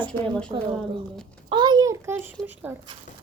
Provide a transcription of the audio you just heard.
Açmaya başladım. Hayır, karışmışlar.